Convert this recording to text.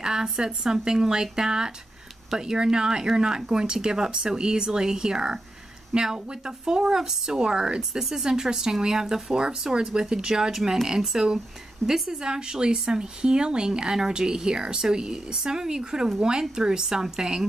Assets, something like that. But you're not going to give up so easily here. Now, with the Four of Swords, this is interesting. We have the Four of Swords with Judgment. And so this is actually some healing energy here. So some of you could have went through something.